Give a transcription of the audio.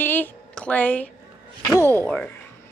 Clay War.